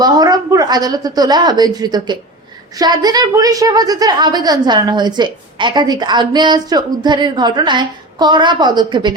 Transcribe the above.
বহরমপুর আদালতে তোলা হবে ধৃতকে। 7 দিনের পুলিশ হেফাজতের আবেদন জানানো হয়েছে। একাধিক আগ্নেয়াস্ত্র উদ্ধারের ঘটনায় কড়া পদক্ষেপে।